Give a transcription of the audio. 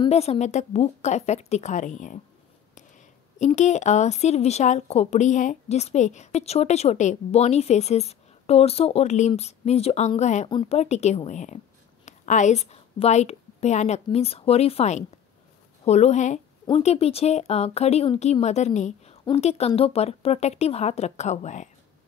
लंबे समय तक भूख का इफेक्ट दिखा रही हैं। इनके सिर विशाल खोपड़ी है जिसपे छोटे छोटे बोनी फेसेस, टोर्सो और लिम्स मीन्स जो अंग हैं उन पर टिके हुए हैं। आइज वाइट भयानक मीन्स हॉरिफाइंग होलो हैं। उनके पीछे खड़ी उनकी मदर ने उनके कंधों पर प्रोटेक्टिव हाथ रखा हुआ है।